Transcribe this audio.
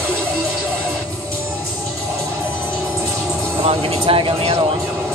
Come on, give me tag on the other one.